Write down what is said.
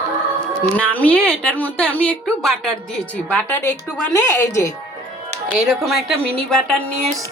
নামিয়ে এটার মধ্যে আমি একটু বাটার দিয়েছি। বাটার একটু মানে এই যে এইরকম একটা মিনি বাটার নিয়ে।